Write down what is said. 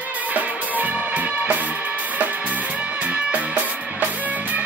(no speech)